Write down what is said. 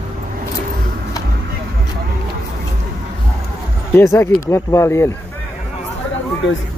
E esse aqui, quanto vale ele?